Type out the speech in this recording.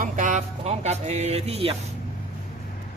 อมกับที่เหยียบ